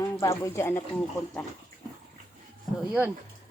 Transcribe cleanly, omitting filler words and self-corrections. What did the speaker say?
Baboy dyan na pumupunta. So, yun.